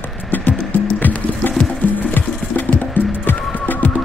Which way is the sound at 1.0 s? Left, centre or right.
Left.